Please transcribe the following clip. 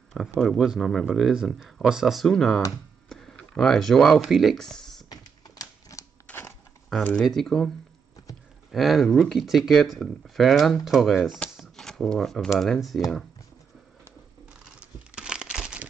I thought it was numbered, but it isn't. Osasuna. All right, Joao Felix. Atletico. And rookie ticket, Ferran Torres for Valencia.